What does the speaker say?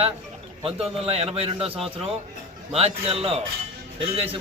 1982వ సంవత్సరం మార్చి నెలలో తెలుగుదేశం.